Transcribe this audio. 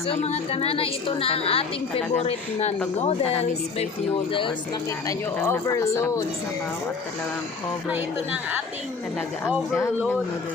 So mga kananay, ito na ang ating favorite na noodles, beef noodles. Nakita nyo, overload. Sabaw at talagang overload. Na ito na ang ating Talaga ang dami ng overload. Noodles.